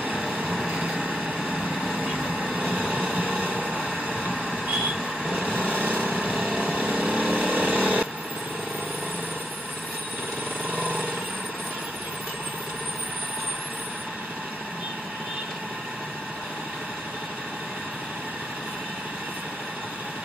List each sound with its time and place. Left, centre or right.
0.5 s vehicle: centre
1.0 s vehicle: centre
1.8 s vehicle: centre
2.1 s vehicle: centre
2.9 s white noise: right
3.8 s a sound: centre
5.6 s lawn mower: right
7.0 s vehicle: right
10.7 s a sound: right